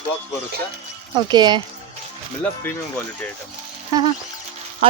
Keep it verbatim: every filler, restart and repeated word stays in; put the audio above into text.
Box ಬರುತ್ತೆ. Okay. ಎಲ್ಲ premium quality item. ಹಾಂ ಹಾಂ.